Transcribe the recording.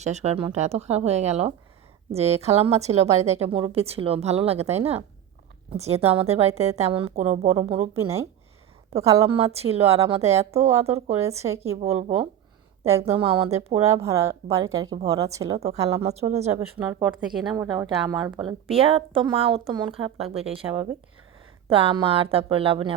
বিশ্বাস করেন মনটা এত খারাপ হয়ে গেল যে খালাম্মা ছিল বাড়িতে, একটা মুরব্বি ছিল, ভালো লাগে তাই না? যেহেতু আমাদের বাড়িতে তেমন কোনো বড় মুরব্বি নাই, তো খালাম্মা ছিল আর আমাদের এত আদর করেছে কি বলবো, একদম আমাদের পুরা ভাড়া বাড়িটা আর কি ভরা ছিল। তো খালাম্মা চলে যাবে শোনার পর থেকেই না মোটামুটি আমার বলেন পিয়া তো মা, ওর তো মন খারাপ লাগবে, এটাই স্বাভাবিক। তো আমার তারপরে লাবণী।